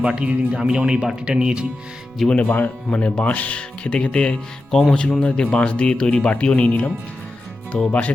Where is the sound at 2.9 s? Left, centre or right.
Left.